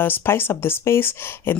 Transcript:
spice up the space. And